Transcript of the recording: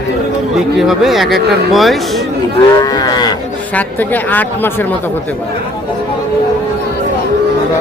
বিক্রি হবে। এক একটার বয়স 7 থেকে 8 মাসের মতো হতে পারে। আমরা।